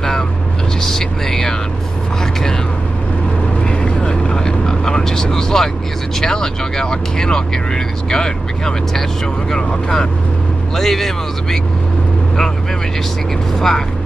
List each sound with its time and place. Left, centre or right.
0.8 s vehicle: centre
3.7 s vehicle: left
6.2 s speech: centre
10.8 s speech: centre
13.6 s speech: centre